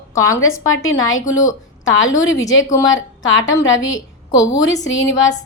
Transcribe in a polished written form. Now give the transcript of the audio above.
Congress party నాయకులు తాళ్లూరి విజయ్ కుమార్, కాటం రవి, కొవ్వూరి శ్రీనివాస్.